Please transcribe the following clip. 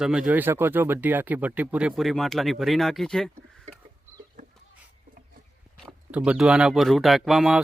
તમે જોઈ શકો છો, બધી આખી ભઠ્ઠી પૂરેપૂરી માટલાની ભરી નાખી છે. તો બધું આના ઉપર રૂ ટાંકવામાં આવશે.